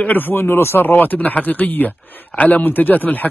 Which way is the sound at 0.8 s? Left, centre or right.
Left.